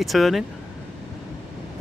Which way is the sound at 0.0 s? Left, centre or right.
Centre.